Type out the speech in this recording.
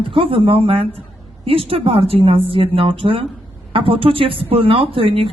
Wyjątkowy moment jeszcze bardziej nas zjednoczy, a poczucie wspólnoty niech.